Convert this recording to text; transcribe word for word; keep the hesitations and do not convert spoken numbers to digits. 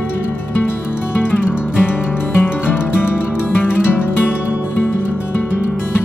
(no speech)